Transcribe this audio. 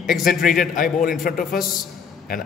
Exenterated eyeball in front of us, an